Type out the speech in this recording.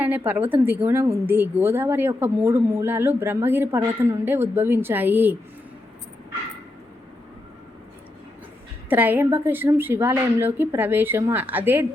అనే పర్వతం దిగువన ఉంది. గోదావరి యొక్క మూడు మూలాలు బ్రహ్మగిరి పర్వతం నుండే ఉద్భవించాయి. త్రయంబకేశ్వరం శివాలయంలోకి ప్రవేశము. అదే.